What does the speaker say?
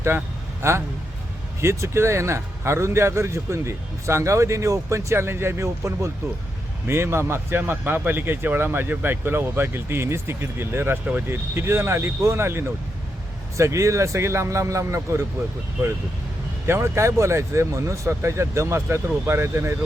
हा, हे चुकीचं आहे ना. हारून दे अगर झुकून दे. सांगावं त्यांनी, ओपन चॅलेंज आहे, मी ओपन बोलतो. मी मागच्या महापालिकेच्या वेळा माझ्या बायकोला उभा केली, ती हिनीच तिकीट दिलं राष्ट्रवादी. किती जण आली? कोण आली नव्हती. सगळी सगळी लांब लांब लांब नको पळत होती. त्यामुळे काय बोलायचं? म्हणून स्वतःच्या दम असला तर उभा राहायचं, नाही तर.